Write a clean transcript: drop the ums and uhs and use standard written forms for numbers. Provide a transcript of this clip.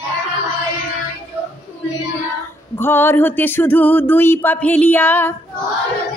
ঘর হতে শুধু দুই পা ফেলিয়া।